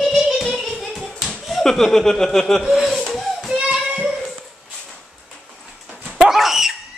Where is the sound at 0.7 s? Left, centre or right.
Centre.